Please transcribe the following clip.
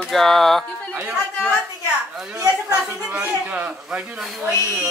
Tiga. Ayo, 1, 2, 3. Iya, sebelah sini, Lagi, lagi, lagi.